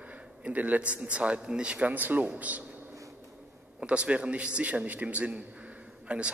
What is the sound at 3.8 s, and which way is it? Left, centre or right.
A man's voice, right.